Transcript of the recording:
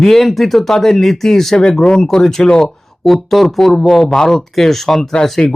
BNP তো তাদের নীতি হিসেবে গ্রহণ করেছিল উত্তর পূর্ব ভারতকে সন্ত্রাসী।